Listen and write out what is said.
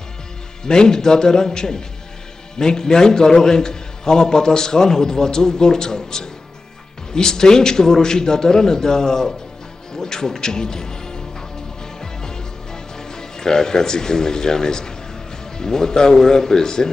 Մենք դատարան չենք։ Մենք միայն կարող ենք համապատասխան հոդվածով գործ հարուցել։ Իսկ թե ինչ կորոշի դատարանը, դա ոչ ոք չգիտի։ Քաղաքացի քննիչ ջան, իսկ մոտավորապես